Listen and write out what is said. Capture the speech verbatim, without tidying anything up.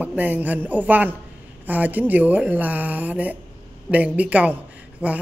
Mặt đèn hình oval, à, chính giữa là đèn bi cầu. Và.